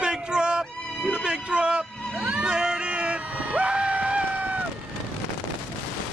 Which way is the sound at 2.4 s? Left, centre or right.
Centre.